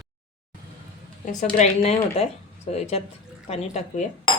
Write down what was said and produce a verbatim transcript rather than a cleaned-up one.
असं ग्राइंड नाही होत आहे, सो याच्यात पाणी टाकूया.